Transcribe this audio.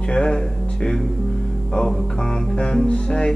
To overcompensate.